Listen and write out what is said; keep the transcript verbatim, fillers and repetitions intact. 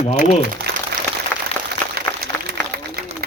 व्हावं.